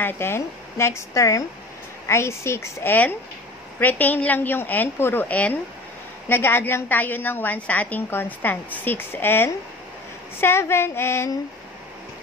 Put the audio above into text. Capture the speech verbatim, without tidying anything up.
Natin. Next term ay six n. Retain lang yung n, puro n. Nag-add lang tayo ng one sa ating constant. six n, seven n,